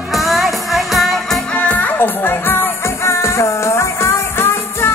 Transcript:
ไอไอไอไอไอ โอ้โห ไอไอไอ จ๋า ไอไอไอจ้า